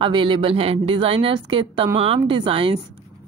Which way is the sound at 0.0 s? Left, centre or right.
Right.